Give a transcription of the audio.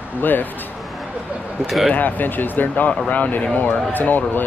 Lift. Okay. 2.5 inches. They're not around anymore. It's an older lift.